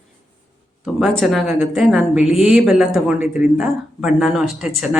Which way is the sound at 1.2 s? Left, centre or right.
Centre.